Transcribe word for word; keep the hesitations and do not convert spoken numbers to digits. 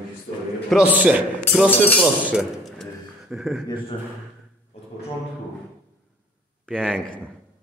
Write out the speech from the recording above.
Proszę, proszę, proszę. Jeszcze od początku. Piękne.